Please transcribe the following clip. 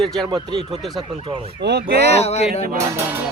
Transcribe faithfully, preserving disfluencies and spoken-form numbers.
ચાર બત્રીસ ઇઠોતેર સાત પંચાણું. ઓકે. ઓકે.